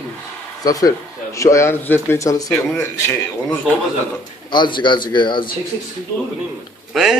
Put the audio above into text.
Zafer, şu ayağını düzeltmeye çalışsana. Emre şey Onur Sol bacağını. Azıcık azıcık azıcık. Çeksek sıkıntı olur mu? Ne?